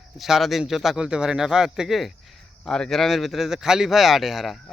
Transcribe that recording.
সারাদিন জুতা খুলতে পারি না পায়ের থেকে, আর গ্রামের ভিতরে তো খালি পায়ে আটে হারা।